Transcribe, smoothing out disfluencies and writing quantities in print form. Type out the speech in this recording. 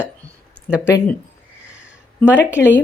இந்த பெண் மரக்கிளையும்.